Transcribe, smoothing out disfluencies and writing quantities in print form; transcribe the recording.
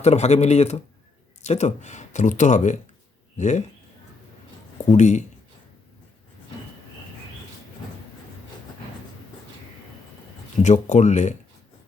তাহলে ভাগে মিলিয়ে যেত, তাই তো? তাহলে উত্তর হবে যে 20 যোগ করলে।